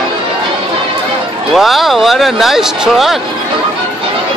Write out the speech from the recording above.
Wow, what a nice truck.